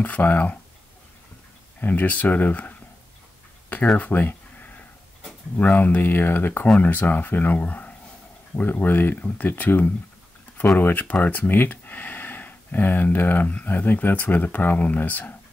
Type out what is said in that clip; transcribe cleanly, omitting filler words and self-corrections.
File and just sort of carefully round the corners off, you know, where the two photoetch parts meet. And I think that's where the problem is.